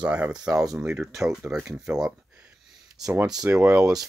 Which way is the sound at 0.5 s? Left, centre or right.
Right.